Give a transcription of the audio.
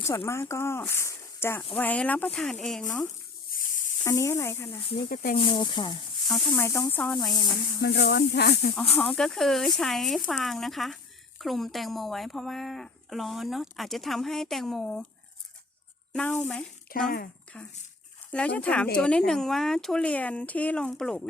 ส่วนมากก็จะไว้รับประทานเองเนาะ อันนี้อะไรคะนะ นี่ก็แตงโมค่ะ เอาทำไมต้องซ่อนไว้อย่างนั้นคะ มันร้อนค่ะ อ๋อ ก็คือใช้ฟางนะคะ คลุมแตงโมไว้เพราะว่าร้อนเนาะอาจจะทำให้แตงโมเน่าไหม ค่ะ เนาะค่ะ แล้วจะถามจูนิดนึงว่าทุเรียนที่ลองปลูก